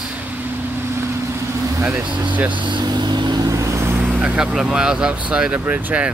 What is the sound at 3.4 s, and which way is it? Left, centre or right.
Vehicle, right.